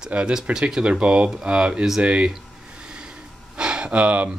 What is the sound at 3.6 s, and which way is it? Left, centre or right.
Gasp, centre.